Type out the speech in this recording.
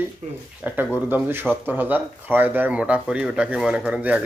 একটা গরুর দাম যদি 70,000, খাওয়াই দাওয়ায় মোটা করি, ওটাকে মনে করেন যে 1।